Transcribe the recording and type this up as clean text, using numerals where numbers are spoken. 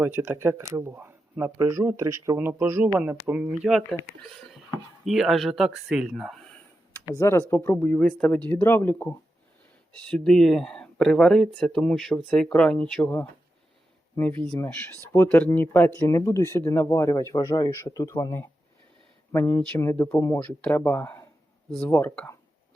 Таке крило на Peugeot, трішки воно пожоване, пом'яте і аж так сильно. Зараз попробую виставити гідравліку, сюди приваритися, тому що в цей край нічого не візьмеш. Спотерні петлі не буду сюди наварювати, вважаю, що тут вони мені нічим не допоможуть. Треба зварка.